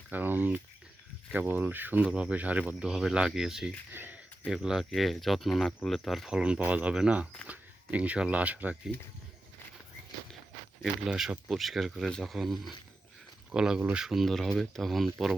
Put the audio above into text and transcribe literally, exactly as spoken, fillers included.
কারণ কেবল সুন্দরভাবে সারিবদ্ধভাবে লাগিয়েছি, এগুলাকে যত্ন না করলে তো আর ফলন পাওয়া যাবে না। ইনশাল্লাহ আশা রাখি এগুলা সব পরিষ্কার করে যখন কলাগুলো সুন্দর হবে তখন পরবর্তী।